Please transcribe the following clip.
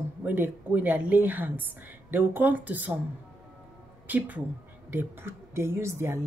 When they are laying hands, they will come to some people, they use their.